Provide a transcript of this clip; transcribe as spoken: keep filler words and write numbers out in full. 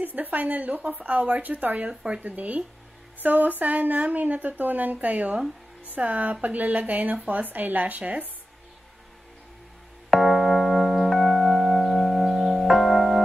This is the final look of our tutorial for today. So, sana may natutunan kayo sa paglalagay ng false eyelashes.